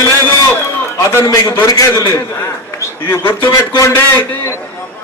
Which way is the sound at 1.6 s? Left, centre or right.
Left.